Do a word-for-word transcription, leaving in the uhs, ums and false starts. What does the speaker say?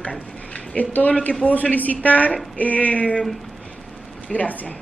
Es todo lo que puedo solicitar. Eh, gracias.